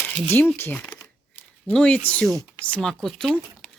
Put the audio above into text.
Дімки. Ну і цю смакоту.